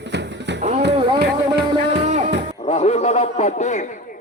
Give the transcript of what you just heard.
आणि या समयाला राहुल दादा पाटील.